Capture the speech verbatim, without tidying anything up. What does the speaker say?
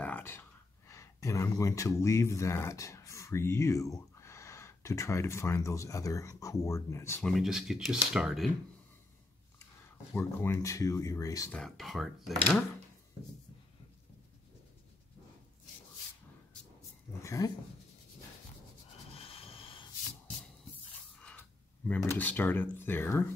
That. And I'm going to leave that for you to try to find those other coordinates. Let me just get you started. We're going to erase that part there. Okay. Remember to start it there.